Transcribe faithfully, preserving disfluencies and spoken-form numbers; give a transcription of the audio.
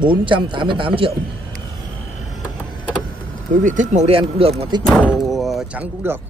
bốn trăm tám mươi tám triệu. Quý vị thích màu đen cũng được mà thích màu trắng cũng được.